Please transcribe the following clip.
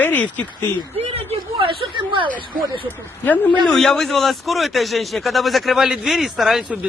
Двері і втекти. Ти, ради Бога, що ти мелиш, ходиш отут? Я не мелю, я вызвала скорую этой женщине, когда вы закрывали двери и старались убежать.